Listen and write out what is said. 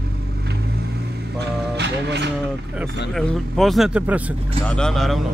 Pa Boban... Poznajete predsednika? Da, naravno.